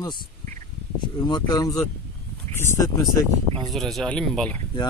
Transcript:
Şu ırmaklarımıza pisletmesek. Az dur hacı, alayım mı balığı?